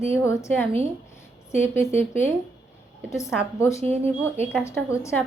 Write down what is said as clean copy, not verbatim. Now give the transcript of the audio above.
দিয়ে হচ্ছে আমি চেপে চেপে একটু সাপ বসিয়ে নিব। এই কাজটা হচ্ছে।